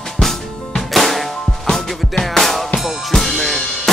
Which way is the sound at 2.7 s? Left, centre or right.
Centre.